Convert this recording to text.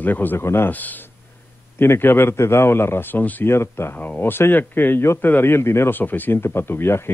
Lejos de Jonás. Tiene que haberte dado la razón cierta, o sea que yo te daría el dinero suficiente para tu viaje.